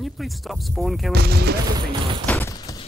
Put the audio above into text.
You please stop spawn killing me? That would be nice.